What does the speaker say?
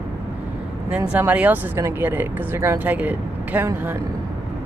And then somebody else is going to get it because they're going to take it cone hunting.